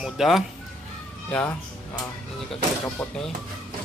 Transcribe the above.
Mudah ya. Nah, ini juga kita copot nih.